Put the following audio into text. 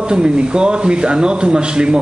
ומניקות, מתענות ומשלימות.